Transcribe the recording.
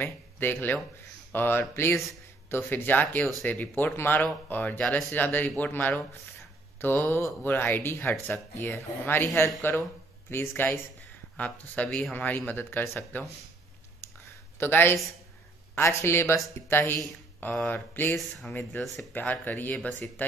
देख लो। और प्लीज़ तो फिर जाके उसे रिपोर्ट मारो और ज़्यादा से ज़्यादा रिपोर्ट मारो तो वो आईडी हट सकती है। हमारी हेल्प करो प्लीज़ गाइस, आप तो सभी हमारी मदद कर सकते हो। तो गाइस आज के लिए बस इतना ही, और प्लीज़ हमें दिल से प्यार करिए, बस इतना।